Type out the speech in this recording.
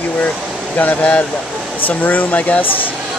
You kind of had some room, I guess.